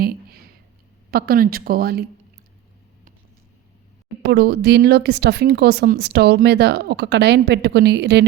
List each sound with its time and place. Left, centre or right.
0.0 s a sound: right
1.1 s speech: right
4.2 s speech: right